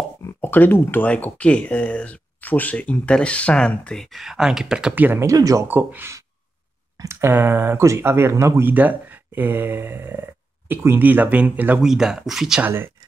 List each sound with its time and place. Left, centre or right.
0.4 s speech: left; by 4.9 s centre
4.9 s speech: right
5.2 s speech: right
5.7 s speech: right
7.0 s speech: right
8.7 s speech: right
11.8 s speech: centre
12.6 s speech: right